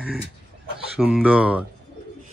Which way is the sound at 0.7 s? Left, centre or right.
Centre.